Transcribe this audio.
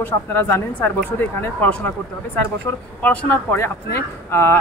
আপনারা জানেন 4 বছর এখানে পড়াশোনা করতে হবে। 4 বছর পড়াশোনার পরে আপনি